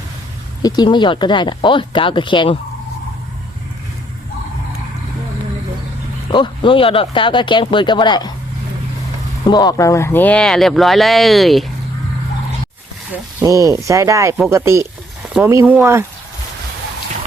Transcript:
ที่จริงไม่หยอดก็ได้นะโอ้ยกาวกับแข็ง โอ้น้องหยอดดอกกาวกับแข็งเปิดก็ไม่ได้ บ่ออกแล้วนะเนี่ยเรียบร้อยเลย นี่ใช้ได้ปกติบ่มีหัว